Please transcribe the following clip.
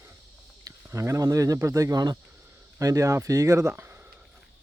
അങ്ങനെ വന്നു കഴിഞ്ഞപ്പോഴത്തേക്കുമാണ് അതിന്റെ ആ ഭീകരത.